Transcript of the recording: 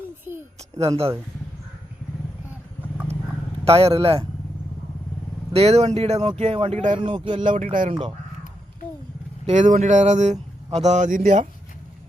ഇതെന്താ അത്? ടയർ അല്ലേ? ഇതേത് വണ്ടിയുടെ നോക്കിയേ, വണ്ടിക്ക് ടയർ നോക്കി. എല്ലാ വണ്ടി ടയറുണ്ടോ? ഏത് വണ്ടി ടയർ അത്? അതാ അതിന്റെയാ.